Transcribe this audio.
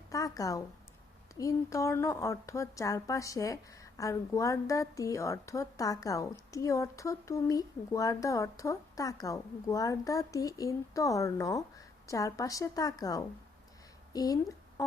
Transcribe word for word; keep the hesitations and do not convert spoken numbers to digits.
তাকাও। Intorno অর্থ চারপাশে আর guardati অর্থ তাকাও। Ti অর্থ তুমি, guarda অর্থ তাকাও। Guardati intorno, চারপাশে তাকাও। ইন।